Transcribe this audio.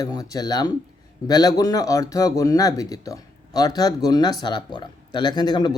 এবং হচ্ছে লাম। বেলাগুন্না অর্থ গুন্না ব্যতীত, অর্থাৎ গুন্না সারা পড়া। তাহলে এখান থেকে আমরা